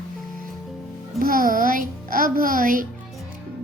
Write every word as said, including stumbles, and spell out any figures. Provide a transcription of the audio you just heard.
भय, अभय.